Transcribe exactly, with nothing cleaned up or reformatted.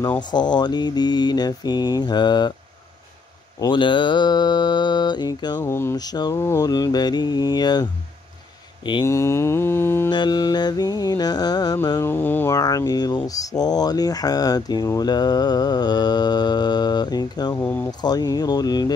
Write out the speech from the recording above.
خالدين فيها أولئك هم شر البرية. إن الذين آمنوا وعملوا الصالحات أولئك هم خير البرية.